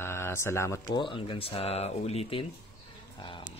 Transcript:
Salamat po hanggang sa ulitin.